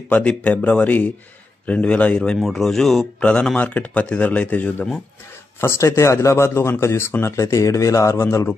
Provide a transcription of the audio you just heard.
10 ఫిబ్రవరి 2023 రోజు ప్రధాన మార్కెట్ పత్తి ధరలు అయితే చూద్దాము. ఫస్ట్ అయితే ఆదిలాబాద్లో కనుక చూసుకున్నట్లయితే 7,600.